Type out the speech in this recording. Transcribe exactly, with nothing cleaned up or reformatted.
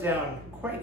Down quite